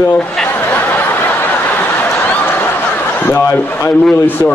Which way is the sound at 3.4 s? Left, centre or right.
Left.